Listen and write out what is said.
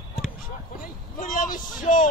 Quinny, have a shot!